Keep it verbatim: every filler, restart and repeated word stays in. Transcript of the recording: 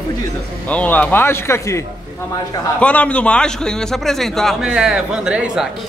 Fodida. Vamos lá, mágica aqui. Uma mágica rápida. Qual é o nome do mágico? Tem que se apresentar. Meu nome é Vandré Isaac.